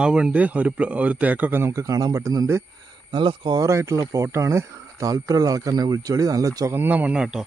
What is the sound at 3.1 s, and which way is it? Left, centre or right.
Speech, right.